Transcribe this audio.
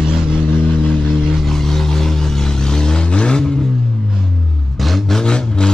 (no speech)